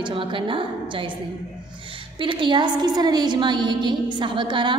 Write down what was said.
जमा करना जायज़ नहीं। फिर क़ियास की सनद इजमा ये है कि सहाबा कराम।